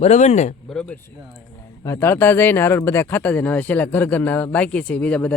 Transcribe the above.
બરોબર ને? બરોબર છે. હવે તળતા જઈને હારોર બધા ખાતા જઈને હવે છેલ્લા ઘર ઘરના બાકી છે, બીજા બધા.